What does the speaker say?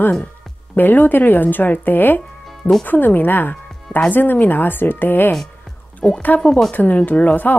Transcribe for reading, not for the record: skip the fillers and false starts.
멜로디를 연주할 때 높은 음이나 낮은 음이 나왔을 때 옥타브 버튼을 눌러서